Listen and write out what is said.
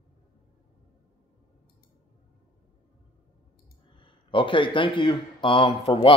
Okay, thank you for watching.